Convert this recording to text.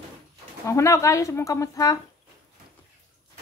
Ang hunaw kayo sa mong kamot ha.